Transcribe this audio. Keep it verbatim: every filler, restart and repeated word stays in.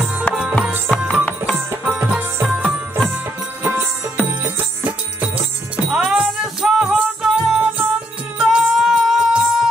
আর সহজ আনন্দ।